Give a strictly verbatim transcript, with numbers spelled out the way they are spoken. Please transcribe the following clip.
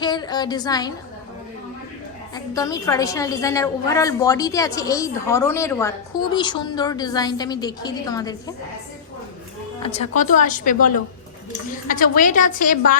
Design, একদমই traditional design. আর overall বডিতে আছে এই ধরনের ওয়ার্ক। খুবই সুন্দর ডিজাইনটা আমি দেখিয়ে দিই তোমাদেরকে। আচ্ছা, কত আসবে বলো? আচ্ছা, ওয়েট আছে।